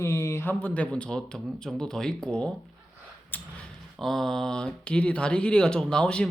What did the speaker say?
한 분 대분 정도 더 있고, 다리 길이가 조금 나오신.